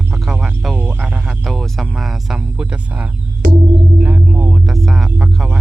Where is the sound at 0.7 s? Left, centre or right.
Right.